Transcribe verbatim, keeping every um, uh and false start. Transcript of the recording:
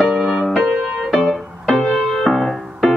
(no speech)